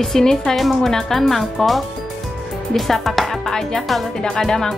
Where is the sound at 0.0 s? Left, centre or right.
Centre.